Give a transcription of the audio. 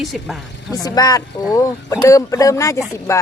20 บาท 20 บาท โอ้ ประเดิมน่าจะ 10 บาท.